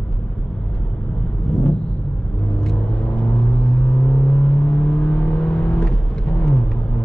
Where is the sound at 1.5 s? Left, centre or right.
Left.